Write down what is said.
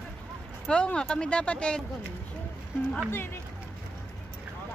Oo nga, kami dapat eh.